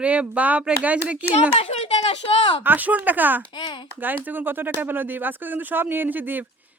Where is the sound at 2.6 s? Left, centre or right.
Right.